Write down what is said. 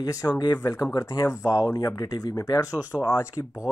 से होंगे। Welcome करते हैं wow new update TV में। प्यार दोस्तों, आज की बहुत।